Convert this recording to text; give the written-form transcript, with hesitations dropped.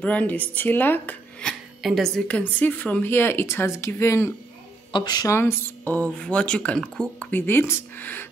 Brand is Tilac, and as you can see from here, it has given options of what you can cook with it.